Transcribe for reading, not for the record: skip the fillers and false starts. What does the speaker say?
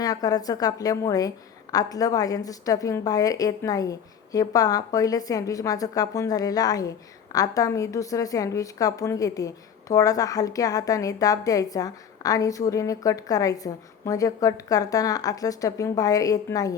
आकाराचं कापल्यामुळे आतलं भाज्यांचं स्टफिंग बाहेर येत नाही. हे पहा, पहिलं सँडविच माझं कापून झालेलं आहे. आता मी दुसरं सँडविच कापून घेते. थोडासा हलक्या हाताने दाब द्यायचा आणि सुरीने कट करायचं, म्हणजे कट करताना आतलं स्टफिंग बाहेर येत नाही.